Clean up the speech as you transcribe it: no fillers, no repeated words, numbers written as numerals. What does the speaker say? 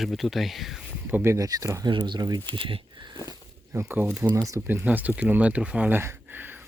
Żeby tutaj pobiegać trochę, żeby zrobić dzisiaj około 12-15 km, ale